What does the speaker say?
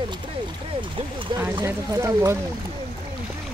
आ जाए तो पता बहुत।